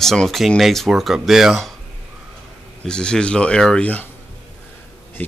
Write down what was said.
Some of King Nate's work up there. This is his little area. He